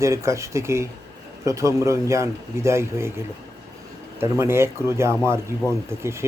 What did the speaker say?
কাছ থেকে প্রথম রমজান বিদায় হয়ে গেল। তার মানে এক রোজা আমার জীবন থেকে শেষ।